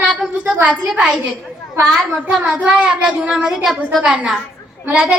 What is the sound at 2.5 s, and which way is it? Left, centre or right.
A woman's voice, centre.